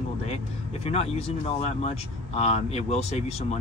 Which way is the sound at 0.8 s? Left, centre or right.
Centre.